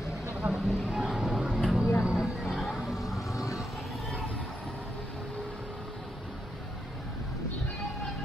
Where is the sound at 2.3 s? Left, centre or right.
Centre.